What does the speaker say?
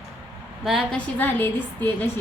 बघा कशी झाली दिसते कशी.